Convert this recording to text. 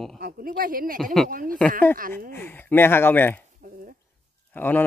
เอา กูนึกว่าเห็นแม่ก็ยังบอกว่ามันมีสามอัน แม่หักเอาแม่ เออ เอานอน